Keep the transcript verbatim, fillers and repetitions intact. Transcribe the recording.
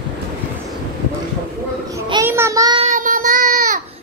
এই মামা মামা।